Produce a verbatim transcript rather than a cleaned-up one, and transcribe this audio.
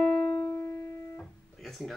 Jetzt ein ganz